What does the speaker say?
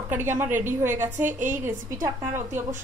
তরকারি আমার রেডি হয়ে গেছে। এই রেসিপিটা আপনারা অতি অবশ্যই।